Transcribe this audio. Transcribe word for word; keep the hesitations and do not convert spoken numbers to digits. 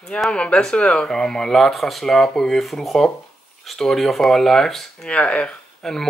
Ja, maar best wel. Ja, maar laat gaan slapen, weer vroeg op. Story of our lives. Ja, echt. En